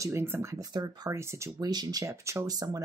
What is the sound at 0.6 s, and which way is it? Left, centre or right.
Speech, right.